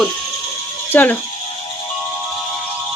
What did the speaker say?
চলো।